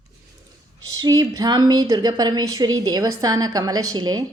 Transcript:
ಶ್ರೀ ಬ್ರಾಹ್ಮಿ ದುರ್ಗಾಪರಮೇಶ್ವರಿ ದೇವಸ್ಥಾನ ಕಮಲಶಿಲೆ.